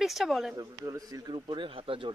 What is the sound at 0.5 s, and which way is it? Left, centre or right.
A man's voice, right.